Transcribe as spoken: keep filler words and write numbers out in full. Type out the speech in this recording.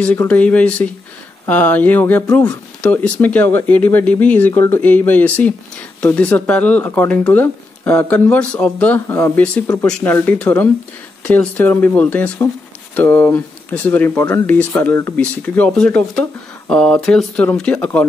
Is equal to A by C. ये हो गया प्रूव। तो इसमें क्या होगा, A D by D B is equal to A by A C. तो this are parallel according to the converse of the basic proportionality theorem, Thales theorem भी बोलते हैं इसको। तो this is very important, D is parallel to B C, क्योंकि opposite of the Thales theorem के according.